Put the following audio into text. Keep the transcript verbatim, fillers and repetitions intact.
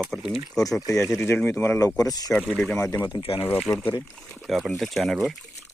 वापर तुम्ही करू शकता. याचे रिझल्ट मी तुम्हाला लवकरच शॉर्ट व्हिडिओच्या माध्यमातून चॅनलवर अपलोड करेल. तेव्हापर्यंत चॅनलवर.